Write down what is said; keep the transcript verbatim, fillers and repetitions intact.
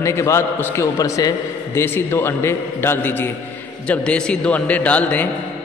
के बाद उसके ऊपर से देसी दो अंडे डाल दीजिए। जब देसी दो अंडे डाल दें।